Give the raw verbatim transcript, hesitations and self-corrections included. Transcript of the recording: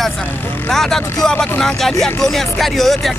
Na hata tukiwa hapa tunaangalia tuone askari yoyote.